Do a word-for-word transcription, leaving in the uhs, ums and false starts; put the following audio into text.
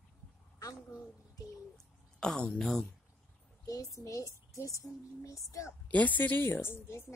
I'm gonna be dead. Oh, no. This mess, this gonna be messed up. Yes, it is. And this.